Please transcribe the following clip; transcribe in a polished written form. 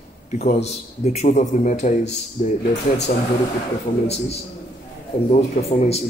Because the truth of the matter is they've had some very good performances, and those performances.